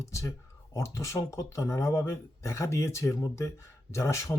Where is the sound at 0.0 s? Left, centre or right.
Left.